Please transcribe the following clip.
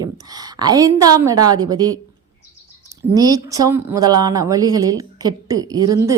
ஐந்தாம் இடாதிபதி நீச்சம் முதலான வழிகளில் கெட்டு இருந்து.